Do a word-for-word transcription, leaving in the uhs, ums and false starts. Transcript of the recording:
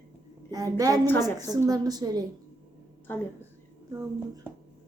Yani beğendiğiniz Tam yap, kısımlarını söyleyin. Tam yap. Tamamdır.